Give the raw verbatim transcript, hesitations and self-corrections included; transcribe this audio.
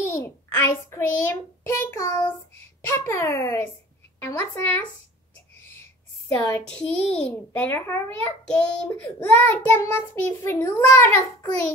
Ice cream, pickles, peppers. And what's next? Thirteen. Better hurry up, game. Look, that must be a lot of clean.